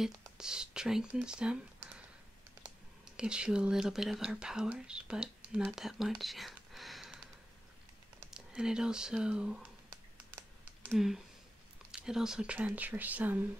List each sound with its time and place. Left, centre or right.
0.0 s speech: centre
3.2 s speech: centre
8.2 s speech: centre
10.8 s speech: centre